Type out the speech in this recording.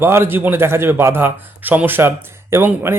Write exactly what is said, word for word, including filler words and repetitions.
জীবনে দেখা যাবে বাধা, সমস্যা এবং মানে।